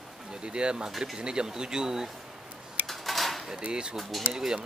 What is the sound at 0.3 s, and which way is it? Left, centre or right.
Speech, right.